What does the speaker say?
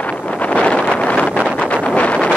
(no speech)